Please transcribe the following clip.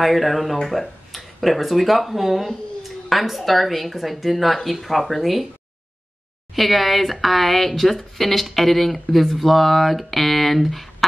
Tired, I don't know, but whatever. So we got home. I'm starving because I did not eat properly. Hey guys, I just finished editing this vlog and I